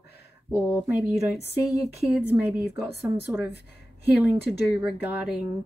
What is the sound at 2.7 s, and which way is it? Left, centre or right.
Speech, left.